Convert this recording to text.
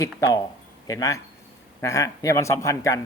ติดต่อเห็นไหม นะฮะเนี่ยมันสัมพันธ์กัน